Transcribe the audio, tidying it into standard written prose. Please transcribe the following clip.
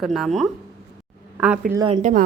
కున్నాము. ఆ పిల్లో అంటే మా